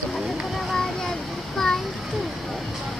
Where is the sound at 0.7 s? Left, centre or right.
Centre.